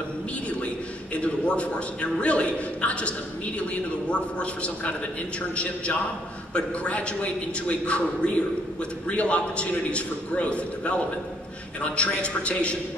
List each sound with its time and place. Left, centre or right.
1.1 s a man's voice: left
6.5 s a man's voice: left